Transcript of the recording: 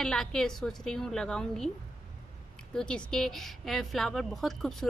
ला के सोच रही हूँ लगाऊंगी, क्योंकि इसके फ्लावर बहुत खूबसूरत।